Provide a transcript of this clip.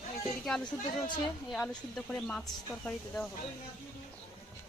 এদিকে আলু শুদ্ধ চলছে, এই আলু শুদ্ধ করে মাছ তরকারিতে দেওয়া হবে।